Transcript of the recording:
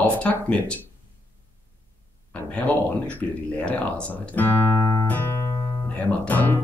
Auftakt mit einem Hammer-On, ich spiele die leere A-Saite und hämmer dann